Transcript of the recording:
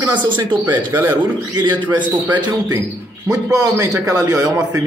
Que nasceu sem topete, galera. O único que queria tivesse topete não tem. Muito provavelmente aquela ali, ó, é uma fêmea.